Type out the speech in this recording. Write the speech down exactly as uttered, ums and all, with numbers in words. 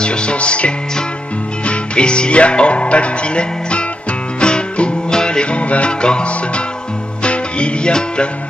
Sur son skate, Priscilla en patinette, pour aller en vacances. Il y a plein.